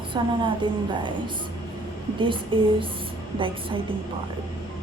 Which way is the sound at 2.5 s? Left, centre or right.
Centre.